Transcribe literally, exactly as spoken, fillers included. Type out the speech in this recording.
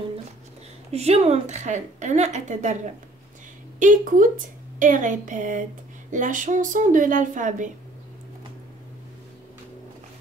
Je m'entraîne. أنا أتدرب. Écoute et répète la chanson de l'alphabet.